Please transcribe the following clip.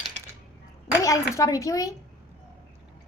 Then we add in some strawberry puree.